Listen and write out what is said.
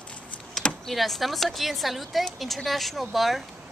Mira, estamos aquí en Salute International Bar.